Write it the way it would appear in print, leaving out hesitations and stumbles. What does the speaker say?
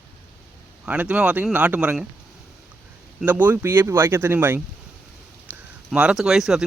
அனைத்துமே பார்த்தீங்கன்னா நாட்டு மரங்க. இந்த பூமி பிஏபி வாய்க்க தண்ணி பாய்ங்க. மரத்துக்கு வயசு பார்த்தீங்கன்னா.